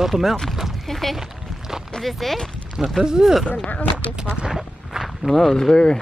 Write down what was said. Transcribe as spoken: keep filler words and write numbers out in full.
Up a mountain. Is this it? No, this is it. The mountain, like just walk up it? I know, it's very.